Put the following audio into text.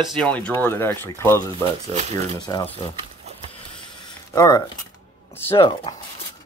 That's the only drawer that actually closes by itself here in this house. So, all right. So,